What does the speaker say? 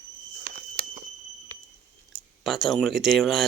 பார்த்தா உங்களுக்கு தெரியல.